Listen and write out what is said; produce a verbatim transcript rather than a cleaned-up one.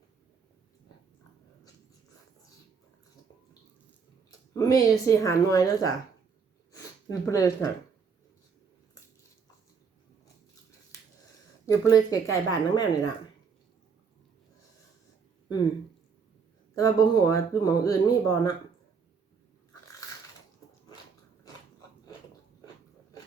มีอยู่สี่หาหน่วยแล้วจ้ะ อยู่ปลือน่ะ อยู่ปลือใกล้ๆบ้านน้องแมวนี่ล่ะ อืม แต่ว่าบ่ฮู้ว่าอยู่หม้องอื่นมีบ่นะ